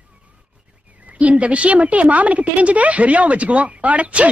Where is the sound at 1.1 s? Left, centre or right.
Right.